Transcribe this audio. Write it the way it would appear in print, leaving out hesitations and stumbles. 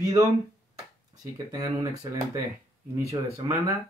Así que tengan un excelente inicio de semana.